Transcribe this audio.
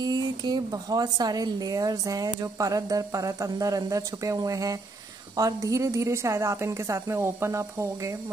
के बहुत सारे लेयर्स हैं जो परत दर परत अंदर अंदर छुपे हुए हैं और धीरे धीरे शायद आप इनके साथ में ओपन अप होगे।